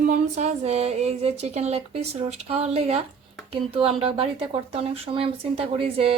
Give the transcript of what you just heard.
মন চা যে এই যে chicken leg piece roast খাওয়ার লেগা, কিন্তু আমরা বাড়িতে করতে অনেক সময় চিন্তা করি যে।